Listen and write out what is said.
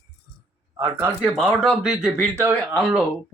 আর কালকে 12টা অবধি যে বিলটা আনলো।